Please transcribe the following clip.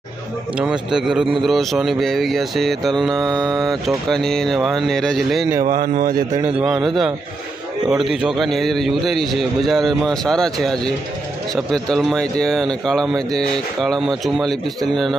નમસ્તે ખેડૂત મિત્રો, સોનીભાઈ આવી ગયા છે તલના ચોકાની અને વાહનની હરાજી લઈને. વાહનમાં જે ત્રણ જ વાહન હતા તો અડધી ચોકાની હરાજી ઉતારી છે. બજારમાં સારા છે આજે, સફેદ તલમાંય તે અને કાળામાંય તે. કાળામાં 44 45ના.